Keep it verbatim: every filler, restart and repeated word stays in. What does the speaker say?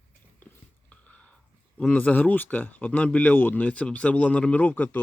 Вона загрузка одна біля одної. Це, це була норміровка, то.